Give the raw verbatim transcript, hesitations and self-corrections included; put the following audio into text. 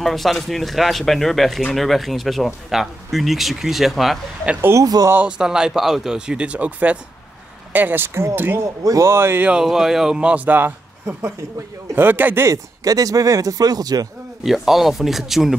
Maar we staan dus nu in de garage bij Nürburgring. En Nürburgring is best wel een ja, uniek circuit, zeg maar. En overal staan lijpe auto's. Hier, dit is ook vet. R S Q drie. Wow, yo, wow, yo, Mazda. Huh, kijk dit. Kijk deze B M W met het vleugeltje. Hier allemaal van die getunede